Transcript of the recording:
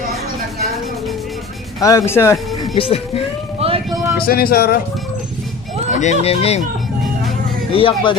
Ano gusto? Gusto ni Zoro? Game, game, game. Iyak ba?